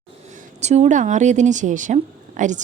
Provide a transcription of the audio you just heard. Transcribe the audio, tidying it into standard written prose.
ചൂടാറിയതിന് ശേഷം അരിച്ച്.